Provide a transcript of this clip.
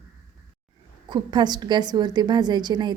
खूप फास्ट गॅसवरती भाजायचे नाही.